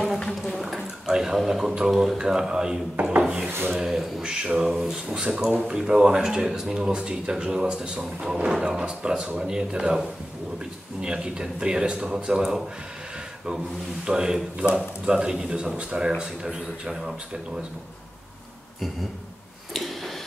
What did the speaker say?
Hlavná kontrolórka. Aj hlavná kontrolórka, aj boli niektoré už z úsekov pripravované ešte z minulosti, takže vlastne som to dal na spracovanie, teda urobiť nejaký ten prierez toho celého. To je 2-3 dni dozadu staré asi, takže zatiaľ nemám spätnú väzbu. Uh-huh.